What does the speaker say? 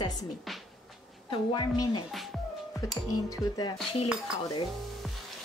Sesame. 1 minute, put into the chili powder.